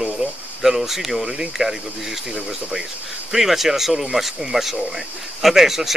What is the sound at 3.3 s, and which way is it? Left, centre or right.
Speech, centre.